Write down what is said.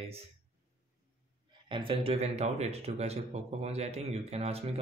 And friends, do you have any doubt related to guys your Pocophone setting, you can ask me.